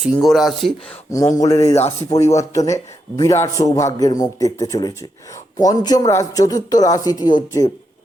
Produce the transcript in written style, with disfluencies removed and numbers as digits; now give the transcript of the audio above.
সিংহ রাশি মঙ্গলের এই রাশি পরিবর্তনে বিরাট সৌভাগ্যের মুখ দেখতে চলেছে। চতুর্থ রাশিটি হচ্ছে